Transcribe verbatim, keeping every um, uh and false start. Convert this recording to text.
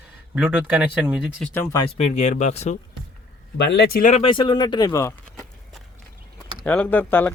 Bluetooth connection, music system, five speed gear box. బండ్లే చిల్లర పైసలు ఉన్నట్టున్నాయి బా. ఎవరికి దొరుకుతా?